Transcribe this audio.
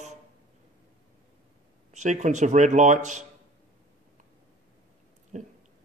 Sequence of red lights.